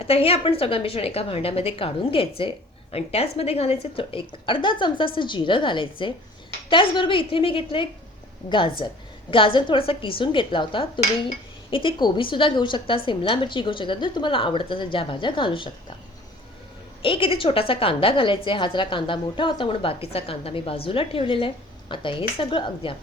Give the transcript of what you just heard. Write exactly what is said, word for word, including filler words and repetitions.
आता हे आपण सगळं मिश्रण एका भांड्यामध्ये काढून घ्यायचे आणि त्याचमध्ये घालायचे एक अर्धा चमचा असं जिरं घालायचे. त्याचबरोबर इथे मी घेतलं एक गाजर. गाजर थोडासा किसून घेतला होता. तुम्ही इथे कोबीसुद्धा घेऊ शकता, सिमला मिरची घेऊ शकता, जर तुम्हाला आवडत असेल ज्या भाज्या घालू शकता. एक इथे छोटासा कांदा घालायचा आहे. हा जरा कांदा मोठा होता म्हणून बाकीचा कांदा मी बाजूला ठेवलेला आहे. आता हे सगळं अगदी.